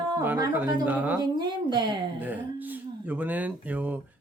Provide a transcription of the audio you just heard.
만옥가정입니다. 고객님, 네. 네. 이번엔 요